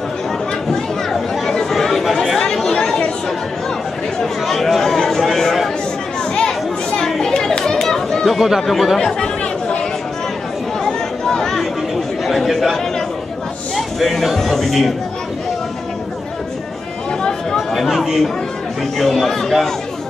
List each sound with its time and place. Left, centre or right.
1.3 s chatter: centre
4.2 s chatter: centre
6.3 s chatter: centre
8.4 s speech: centre
9.0 s chatter: centre
13.7 s speech: centre
17.7 s speech: centre